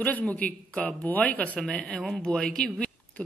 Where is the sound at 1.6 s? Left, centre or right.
Centre.